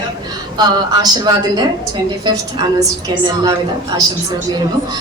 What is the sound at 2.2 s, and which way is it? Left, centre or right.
A woman's voice, centre.